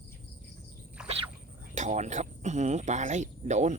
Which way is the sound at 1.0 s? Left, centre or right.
Centre.